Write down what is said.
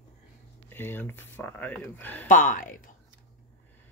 And 5. 5.